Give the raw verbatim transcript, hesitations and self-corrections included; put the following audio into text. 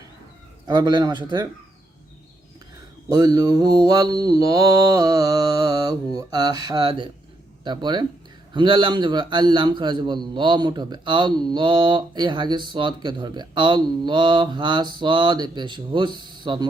আবার বলেন আমার সাথে, কুল হুয়াল্লাহু আহাদ। তারপরে হামজা লাম জবর আল্লাম খারা জবর ল মোট হবে আল্লাহ, এই হাগে সদকে ধরবে, আল্লাহ হা সদ পেশ হুস সদ।